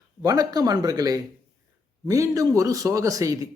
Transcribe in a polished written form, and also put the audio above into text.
வணக்கம் அன்பர்களே, மீண்டும் ஒரு சோக செய்தி.